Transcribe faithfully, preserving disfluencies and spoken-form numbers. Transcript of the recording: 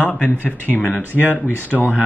Not been fifteen minutes yet. We still have